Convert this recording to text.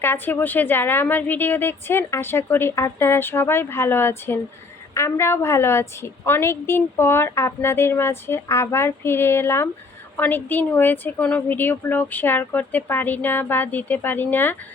কাছে বসে যারা আমার ভিডিও দেখছেন, আশা করি আপনারা সবাই ভালো আছেন। আমরাও ভালো আছি। অনেক দিন পর আপনাদের মাঝে আবার ফিরে এলাম। অনেক দিন হয়েছে কোনো video blog share করতে পারি না বা দিতে পারি না।